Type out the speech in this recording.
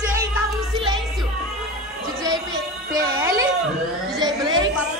Tava um silêncio. DJ PL, DJ Blake.